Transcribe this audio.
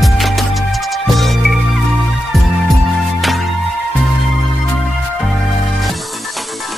(no speech)